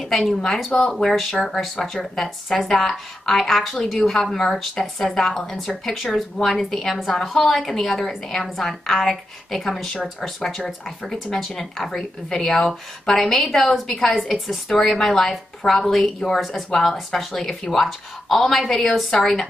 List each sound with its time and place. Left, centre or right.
0.0 s speech: centre
0.7 s a woman's voice: centre
1.4 s a woman's voice: centre